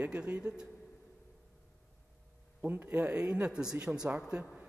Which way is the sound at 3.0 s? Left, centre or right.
Centre.